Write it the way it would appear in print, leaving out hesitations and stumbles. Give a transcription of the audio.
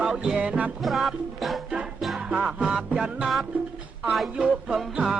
าแย่นะครับ ถ้าหากจะนับ อายุเพิ่ง